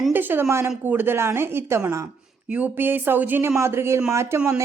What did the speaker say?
2% കൂടുതലാണ് ഇത്തവണ. UPI സൗജന്യ മാതൃകയിൽ മാറ്റം.